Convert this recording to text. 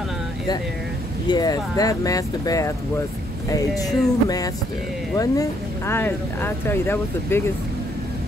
In there. Yes, that master bath was a true master, wasn't it? I tell you, that was the biggest.